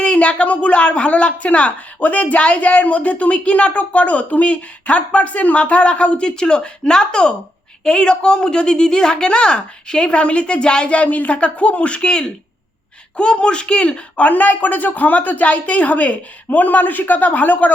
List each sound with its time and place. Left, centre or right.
0.0 s a woman's voice: left